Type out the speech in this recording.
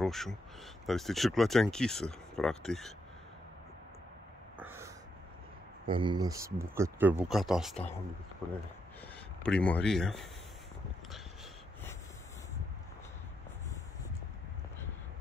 Roșu, dar este circulația închisă, practic, pe bucata asta, spre primărie.